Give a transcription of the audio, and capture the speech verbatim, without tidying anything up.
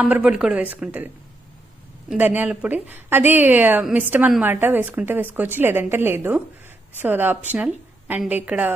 సాంబార్ పొడి కూడా వేసుకుంటుంది, ధనియాల పొడి అది ఇష్టం అనమాట, వేసుకుంటే వేసుకోవచ్చు, లేదంటే లేదు. సో అది ఆప్షనల్. అండ్ ఇక్కడ.